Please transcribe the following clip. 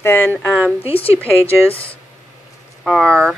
Then these two pages are